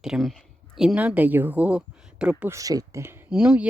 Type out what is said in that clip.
І треба його пропушити. Ну,